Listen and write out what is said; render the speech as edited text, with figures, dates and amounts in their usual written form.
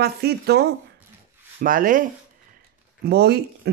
Despacito, ¿vale? Voy.